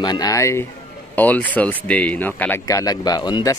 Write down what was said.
Naman ay All Souls Day, no? Kalag-kalag ba? Undas.